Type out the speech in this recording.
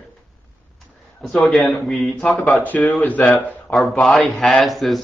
And so again, we talk about too is that our body has this